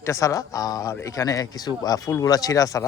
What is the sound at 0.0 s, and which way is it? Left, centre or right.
Speech, centre.